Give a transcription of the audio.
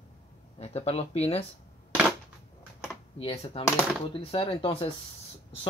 Este para los pines. Y este también se puede utilizar. Entonces son